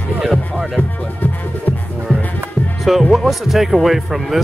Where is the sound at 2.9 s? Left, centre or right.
Centre.